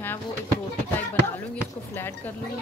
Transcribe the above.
है वो एक रोटी टाइप बना लूँगी, इसको फ्लैट कर लूँगी।